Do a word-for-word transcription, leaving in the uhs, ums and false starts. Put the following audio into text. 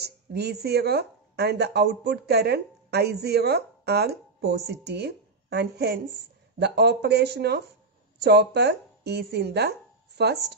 V zero and the output current I zero are positive, and hence the operation of chopper is in the first.